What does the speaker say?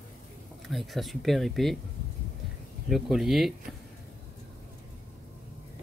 Avec sa super épée, le collier.